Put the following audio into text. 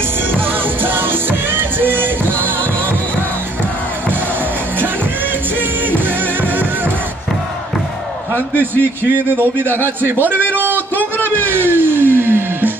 반드시 기회는 옵니다. 같이 머리 위로 동그라미!